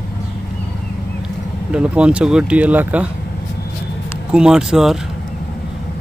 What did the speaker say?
এটা হলো পঞ্চবটি এলাকা, কুমারচর।